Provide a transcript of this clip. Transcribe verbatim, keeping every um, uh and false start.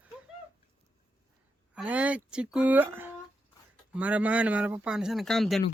અરે ચીકુ, મારા મા અને મારા પપ્પાને છે ને કામધેનુ.